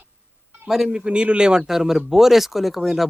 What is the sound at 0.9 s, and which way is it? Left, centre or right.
Speech, right.